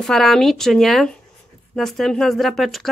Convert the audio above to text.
Farami, czy nie? Następna zdrapeczka.